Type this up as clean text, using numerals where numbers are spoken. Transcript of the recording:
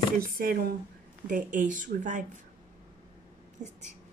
Es el serum de Age Revive. Este.